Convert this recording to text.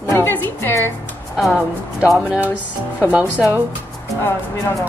What do you guys eat there? Domino's, Famoso. We don't know.